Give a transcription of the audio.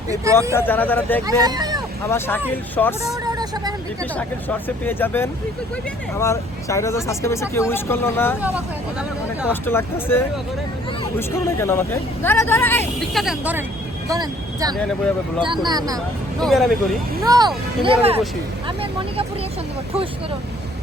এই ব্লগটা যারা যারা দেখবেন, আমার শাকিল শর্টস, ওটা সব এখন বিপি শাকিল শর্টসে পেয়ে যাবেন। আমার 4000 সাবস্ক্রাইবার কেউ উইশ করলো না, অনেক কষ্ট লাগতেছে। উইশ করো না কেন আমাকে? ধরো ধরো, এই ভিক্ষা দেন, ধরেন ধরেন, যান। আমি এনে বইয়া ব্লগ করি। যান, না না। তুমি আর আমি করি। নো। তুমি আর আমি বসি। আমি আর মনিকা পুরি একসঙ্গে দেবো, ঠুস করুন।